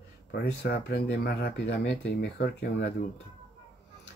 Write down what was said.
Por eso aprende más rápidamente y mejor que un adulto.